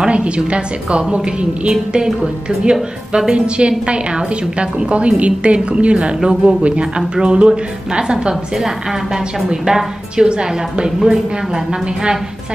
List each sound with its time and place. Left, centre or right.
0.1 s a woman's voice: right
8.5 s a woman's voice: centre